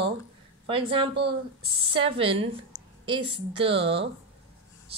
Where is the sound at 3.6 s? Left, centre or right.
Centre.